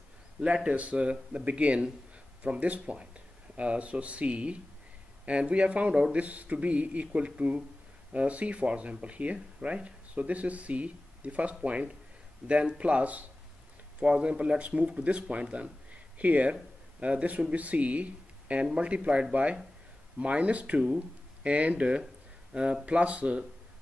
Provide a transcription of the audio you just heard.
Let us begin from this point. So C, and we have found out this to be equal to C, for example, here, right? So this is C, the first point, then plus, for example, let's move to this point then. Here, this will be C and multiplied by minus 2 and plus.